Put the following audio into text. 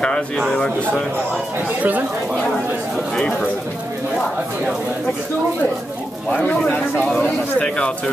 Kazi, they like to say? Prison? A prison. Why would you not solve Take all two.